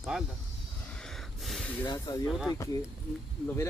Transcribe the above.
Espalda. Y gracias a Dios de que lo hubiera.